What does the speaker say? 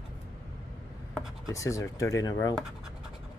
This is her third in a row.